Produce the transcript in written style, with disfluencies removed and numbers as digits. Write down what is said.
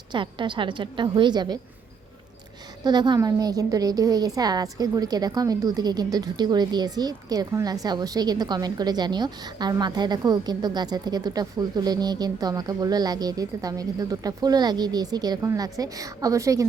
4টা 4:30 হয়ে যাবে। তো দেখো আমার মেয়ে কিন্তু রেডি হয়ে গেছে। আর আজকে গুড়িকে দেখো আমি দুদিকে কিন্তু ঝুঁটি করে দিয়েছি, কীরকম লাগছে অবশ্যই কিন্তু কমেন্ট করে জানিও। আর মাথায় দেখো ও কিন্তু গাছা থেকে দুটো ফুল তুলে নিয়ে কিন্তু আমাকে বললো লাগিয়ে দিতে, তো আমি কিন্তু দুটো ফুলও লাগিয়ে দিয়েছি। কীরকম লাগছে অবশ্যই কিন্তু।